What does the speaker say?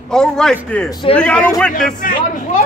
All right there. We got a witness. God is what?